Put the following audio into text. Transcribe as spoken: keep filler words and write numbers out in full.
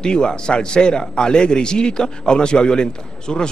Salsera, alegre y cívica a una ciudad violenta.